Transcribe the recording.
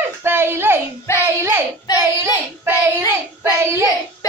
Bailey, Bailey, Bailey, Bailey, Bailey.